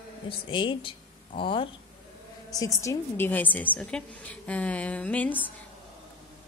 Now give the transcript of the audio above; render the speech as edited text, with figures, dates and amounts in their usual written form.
It's 8 or 16 devices. Okay, means.